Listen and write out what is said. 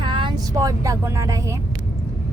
छान स्पॉट दाखवणार आहे.